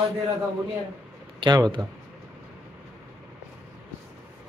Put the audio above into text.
दे रहा था, वो नहीं आ रहा। क्या बता।